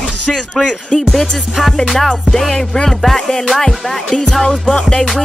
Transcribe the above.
Get your shit split. These bitches popping off, they ain't really bout that life. These hoes bump they.